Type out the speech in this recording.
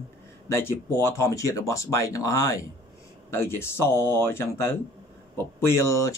ដែលជាពណ៌ធម្មជាតិរបស់ស្បែកហ្នឹងអស់ហើយ ទៅជាសអញ្ចឹងទៅ ពពាល។